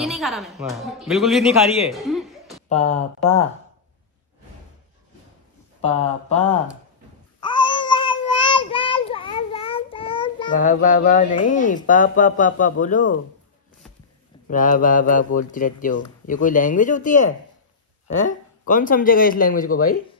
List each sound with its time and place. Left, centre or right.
0.0 s a woman's voice: centre
1.9 s chuckle: centre
2.7 s speech: left
5.8 s speech: left
7.4 s child singing: centre
11.5 s speech: left
14.5 s speech: left